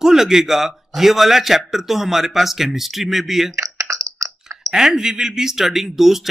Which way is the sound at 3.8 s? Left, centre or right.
Right.